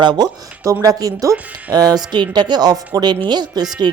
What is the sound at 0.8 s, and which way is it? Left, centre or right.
Speech, right.